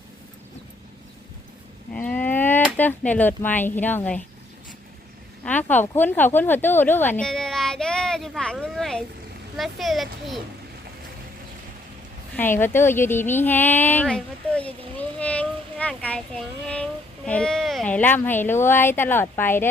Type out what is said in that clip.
เออเจ้าได้รถใหม่พี่น้องเลย ขอบคุณขอบคุณพ่อตู้ด้วยวันนี้ เดลายเด้อที่ผากเงินใหม่มาซื้อละที ให้พ่อตู้อยู่ดีมีแห้ง ให้ประตูอยู่ดีมีแห้งร่างกายแข็งแรงเด้อ ให้ร่ำให้รวยตลอดไปเด้อ